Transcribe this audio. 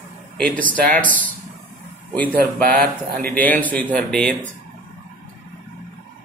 It starts with her birth and it ends with her death.